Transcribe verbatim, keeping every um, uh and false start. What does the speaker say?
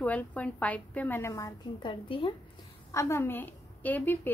Twelve point five पे मैंने marking कर दी है। अब हमें ए बी पे।